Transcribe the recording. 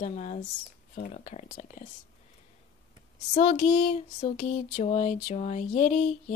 Them as photo cards, I guess. Seulgi, Seulgi, Joy, Joy, Yeri,